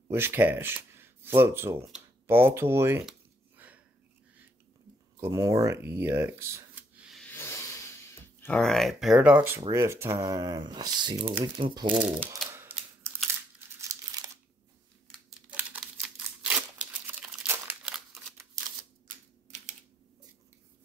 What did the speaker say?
Whiscash, Floatzel, Baltoy, Glimmora EX. Alright, Paradox Rift time. Let's see what we can pull.